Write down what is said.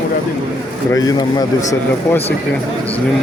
Країна меду, все для пасіки. Знімаю.